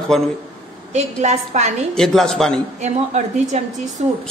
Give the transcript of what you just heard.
નાખવાનું? એક ગ્લાસ પાણી. એક ગ્લાસ પાણી. એમાં અડધી ચમચી સૂંઠ.